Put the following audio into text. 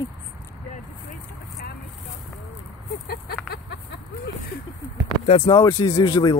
Yeah, just wait till the camera stops rolling. That's not what she's usually